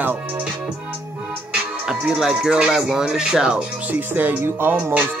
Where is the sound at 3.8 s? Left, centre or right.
Right.